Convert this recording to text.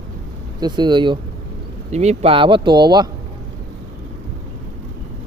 ซื่อๆอยู่ สิมีปลาพอโตบ่